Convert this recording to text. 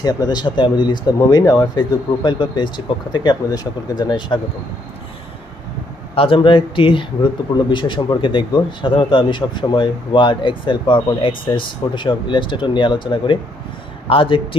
আপনাদের সাথে আমিরুল ইসলাম মমিন। আমার ফেসবুক প্রোফাইল বা পেজটির পক্ষ থেকে আপনাদের সকলকে জানাই স্বাগতম। আজ আমরা একটি গুরুত্বপূর্ণ বিষয় সম্পর্কে দেখব। সাধারণত আমি সবসময় Word, Excel, PowerPoint, Access, Photoshop, Illustrator নিয়ে আলোচনা করি। আজ একটি